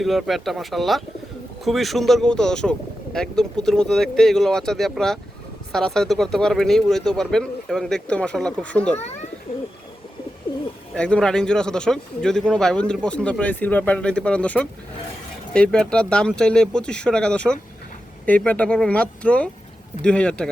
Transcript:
Silver প্যাডটা মাশাআল্লাহ খুবই সুন্দর কবুতর দর্শক, একদম পুতুর মতো দেখতে। এগুলো বাচ্চা দিয়ে আপনারা সারাসারি তো করতে পারবেনই, উড়াইতেও পারবেন এবং দেখতেও মাশাআল্লাহ খুব সুন্দর, একদম রানিং জোড়া আছে দর্শক। যদি কোনো ভাই বন্ধুর পছন্দ আপনারা এই সিলভার প্যাডটা নিতে পারেন দর্শক। এই প্যাডটার দাম চাইলে 2500 টাকা দর্শক, এই প্যাডটা পড়বে মাত্র 2000 টাকা।